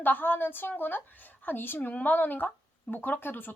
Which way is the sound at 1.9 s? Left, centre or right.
Left.